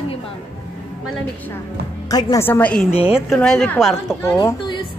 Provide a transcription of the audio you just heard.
Niyo, ma'am. Malamig siya. Kahit nasa mainit, kunwari kwarto ko. To use.